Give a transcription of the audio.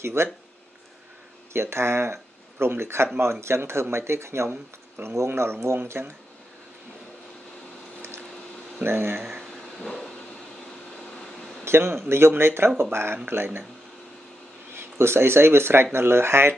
ជីវិតជាថាព្រំលិខិតមកអញ្ចឹងធ្វើម៉េចទេខ្ញុំល្ងងនៅល្ងងអញ្ចឹងហ្នឹងហើយអញ្ចឹងនិយមន័យត្រូវក៏បានកន្លែងហ្នឹងព្រោះស្អីស្អីវាស្រេចនៅលើហេតុ។